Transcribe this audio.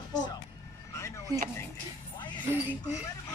So, I know what you're thinking. Why is that incredibly